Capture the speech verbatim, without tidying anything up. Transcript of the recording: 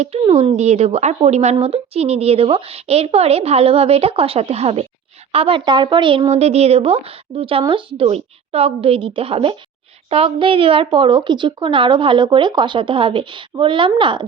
একটু নুন দিয়ে দেবো আর পরিমাণ মতো চিনি দিয়ে দেবো। এরপরে ভালোভাবে এটা কষাতে হবে। আবার তারপরে এর মধ্যে দিয়ে দেবো দু চামচ দই, টক দই দিতে হবে। টক দই দেওয়ার পরও কিছুক্ষণ আরও ভালো করে কষাতে হবে। বললাম না।